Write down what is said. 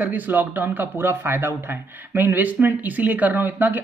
करके इस लॉकडाउन का पूरा फायदा उठाएं। मैं इन्वेस्टमेंट इसीलिए कर रहा हूं इतना कि।